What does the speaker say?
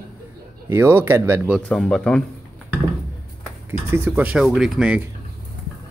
Jó kedved volt szombaton. Kis cicuka se ugrik még.